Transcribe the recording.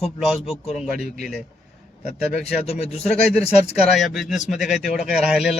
खूप loss book करून गाडी विकलेली आहे. तर त्यापेक्षा तुम्ही दुसरं काहीतरी सर्च करा. या बिझनेसमध्ये काही तेवढं काही राहिलेलं.